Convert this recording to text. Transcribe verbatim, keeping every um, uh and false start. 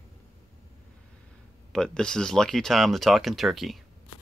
But this is Lucky Tom the Talking Turkey.